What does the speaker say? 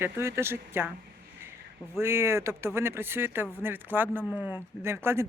Рятуєте життя. Тобто ви не працюєте в невідкладній.